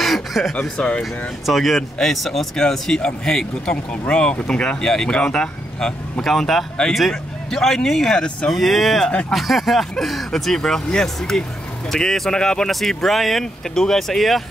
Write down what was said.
I'm sorry, man. It's all good. Hey, so let's go. Hey, gutom ko, bro. Gutom ka? Yeah, ikaw? Magkaon ta? Huh? Magkaon ta? Are you? Dude, I knew you had a Sony. Yeah. Let's eat, bro. Yes, sige. Sige, so nakaabot na si Brian. Kadugay sa iya.